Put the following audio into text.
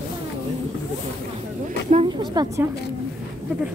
Ma c'è spazio? È per